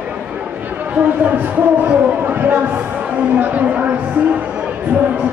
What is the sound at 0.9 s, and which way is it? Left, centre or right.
Speech, right.